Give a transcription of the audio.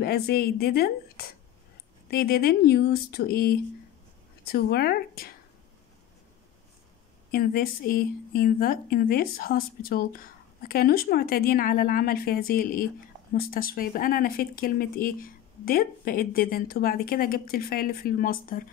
They didn't use to إيه؟ To work in this إيه؟ In this hospital. ما كانوش معتادين على العمل في هذه الايه؟ المستشفى. يبقى أنا نفيت كلمة إيه؟ Did بقت didn't، وبعد كده جبت الفعل في المصدر.